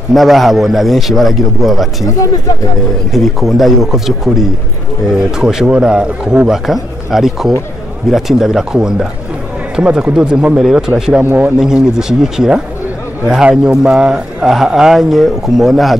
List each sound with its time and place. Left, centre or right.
0.1 s a man's voice: centre
2.0 s speech: left
3.1 s a man's voice: centre